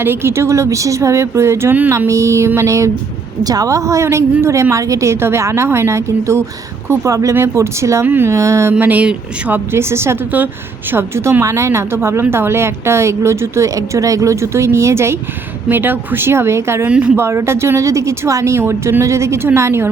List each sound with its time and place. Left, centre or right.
0.0 s speech: right
3.4 s speech: right
8.0 s speech: right
8.3 s speech: right
8.8 s speech: right
9.7 s speech: right
13.7 s speech: right
15.7 s speech: right
16.8 s speech: centre
17.2 s speech: right